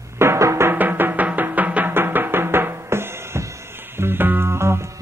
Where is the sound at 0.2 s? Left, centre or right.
Right.